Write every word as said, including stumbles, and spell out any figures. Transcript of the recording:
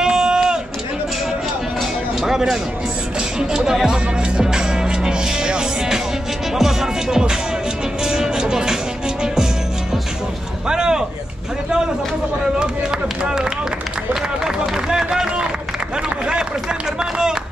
Acá mirando. Vamos, ahora sí, vamos. Vamos. Mano, aquí estamos los aplausos para los que llegan al final, ¿no? Un aplauso a José, Nano. Nano José, presente, hermano.